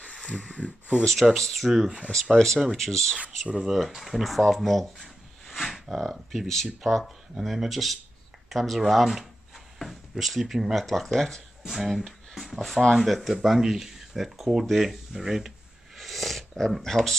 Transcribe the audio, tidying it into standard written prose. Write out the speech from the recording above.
You pull the straps through a spacer, which is sort of a 25 mil PVC pipe, and then it just comes around your sleeping mat like that. And I find that the bungee, that cord there, the red, helps.